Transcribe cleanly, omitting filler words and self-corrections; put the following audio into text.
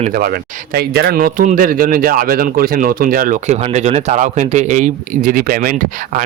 নিতে পারবেন। তাই যারা নতুনদের জন্য যারা আবেদন করেছেন, নতুন যারা লক্ষ্মী ভাণ্ডারের জন্য, তারাও কিন্তু এই যদি পেমেন্ট।